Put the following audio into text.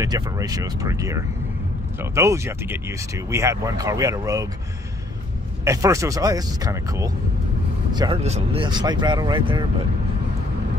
Different ratios per gear. So those you have to get used to. We had one car, we had a Rogue. At first it was, oh, this is kind of cool. See, I heard there's a little slight rattle right there, but.